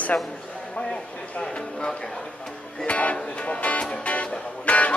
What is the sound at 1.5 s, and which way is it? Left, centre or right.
Speech, left.